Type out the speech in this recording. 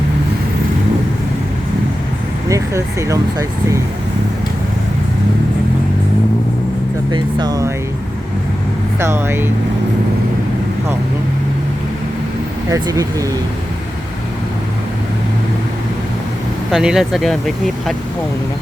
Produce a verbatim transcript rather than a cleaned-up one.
นี่คือสีลมซอยสี่ จะเป็นซอย ซอย ของ แอล จี บี ที ตอนนี้เราจะเดินไปที่พัดพงศ์นะ